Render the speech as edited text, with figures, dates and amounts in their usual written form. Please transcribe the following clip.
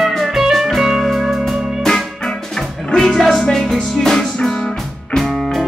And we just make excuses.